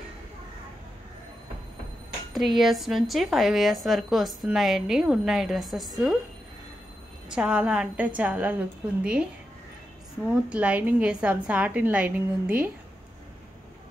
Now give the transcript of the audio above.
3 years నుంచి 5 years వరకు వస్తున్నాయండి, ఉన్నాయి డ్రెస్సెస్. చాలా అంటే చాలా లుక్ ఉంది. స్మూత్ లైనింగ్ వేసాం, సాటిన్ లైనింగ్ ఉంది.